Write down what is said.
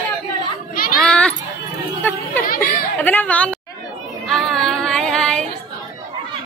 వదినా బాగున్నా? Hi hi.